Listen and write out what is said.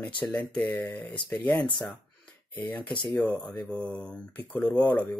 Un'eccellente esperienza e anche se io avevo un piccolo ruolo, avevo